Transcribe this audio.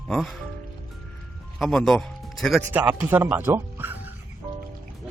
어? 한 번 더. 제가 진짜 아픈 사람 맞아?